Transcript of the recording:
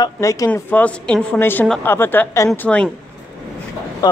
Making false information about the entering.